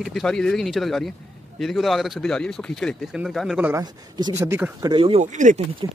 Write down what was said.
कितनी सारी, ये देखिए नीचे तक जा रही है, ये देखिए उधर आगे तक सद्दी जा रही है। इसको खींच के देखते हैं इसके अंदर क्या है। मेरे को लग रहा है किसी की सद्दी कट गई होगी, वो भी देखते हैं खींच के।